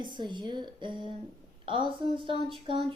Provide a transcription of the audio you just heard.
Mesajı ağzınızdan çıkan